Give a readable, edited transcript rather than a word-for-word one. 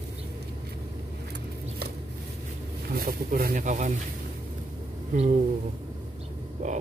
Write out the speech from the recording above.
Mantap ukurannya kawan.